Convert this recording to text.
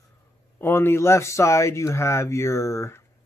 On the left side, you have your